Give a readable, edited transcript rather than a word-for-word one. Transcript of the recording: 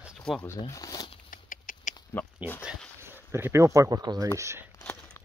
Questo qua cos'è? No, niente. Perché prima o poi qualcosa esce.